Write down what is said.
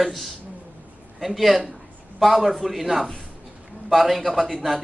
And yet, powerful enough para yung kapatid natin.